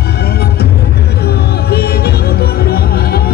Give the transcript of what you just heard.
Vì nhớ con đò.